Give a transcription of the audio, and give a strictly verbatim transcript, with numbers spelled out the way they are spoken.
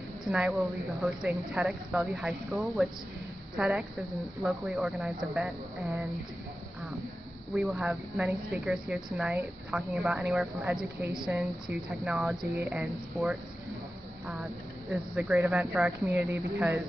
Tonight we'll be hosting TEDx Bellevue High School, which TEDx is a locally organized event, and um, we will have many speakers here tonight talking about anywhere from education to technology and sports. Uh, this is a great event for our community because